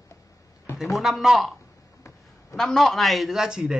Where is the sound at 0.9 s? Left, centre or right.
Centre.